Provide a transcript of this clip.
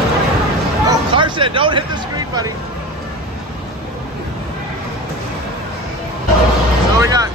Oh, Carson, don't hit the screen, buddy. So we got